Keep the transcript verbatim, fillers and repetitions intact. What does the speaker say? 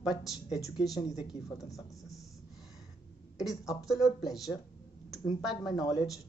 But education is a key for the success. It is absolute pleasure to impact my knowledge.